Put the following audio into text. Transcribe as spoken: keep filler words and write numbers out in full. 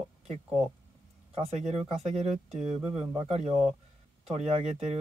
結構稼げる稼げるっていう部分ばかりを取り上げてる。